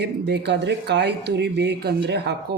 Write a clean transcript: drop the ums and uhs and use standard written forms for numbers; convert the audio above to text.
ಬೇಕಾದರೆ ಕಾಯಿ ತುರಿ ಬೇಕಂದರೆ ಹಾಕೋ.